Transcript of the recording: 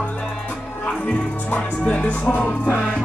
I hit it twice, then it's home time.